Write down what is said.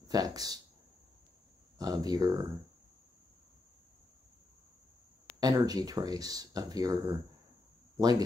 Effects of your energy trace, of your legacy.